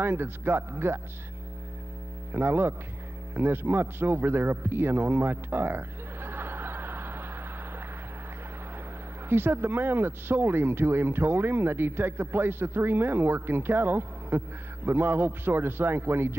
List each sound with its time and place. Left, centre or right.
0.0 s speech: right
2.3 s a man's voice: right
9.3 s speech: right